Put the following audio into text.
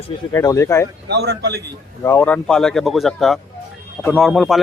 काय ठेवले काय? गावरान पालकी. गावरान पालक आहे, बघू शकता. आपण नॉर्मल पालक.